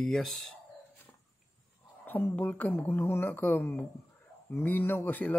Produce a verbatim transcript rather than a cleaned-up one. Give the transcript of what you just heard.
Yes. Humble ka, maghunahuna ka, minaw ka sila.